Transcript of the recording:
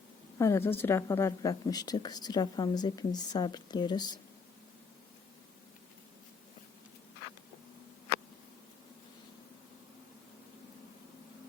Arada zürafalar bırakmıştık. Zürafamızı ipimizi sabitliyoruz.